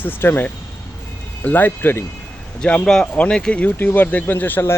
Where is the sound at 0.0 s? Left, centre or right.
Left.